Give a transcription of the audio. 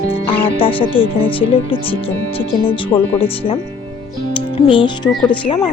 আর তার সাথে এখানে ছিল একটু চিকেনের ঝোল করেছিলাম, মেয়ে স্টু করেছিলাম। আর